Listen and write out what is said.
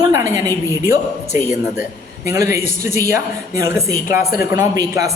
അതുകൊണ്ടാണ് ഞാൻ ഈ വീഡിയോ ചെയ്യുന്നത്. നിങ്ങൾ രജിസ്റ്റർ ചെയ്യുക. നിങ്ങൾക്ക് സി ക്ലാസ് എടുക്കണോ ബി ക്ലാസ്.